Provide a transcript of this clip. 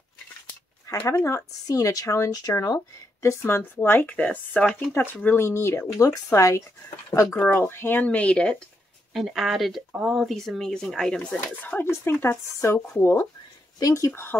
I have not seen a challenge journal this month like this, so I think that's really neat. It looks like a girl handmade it and added all these amazing items in it. So I just think that's so cool. Thank you,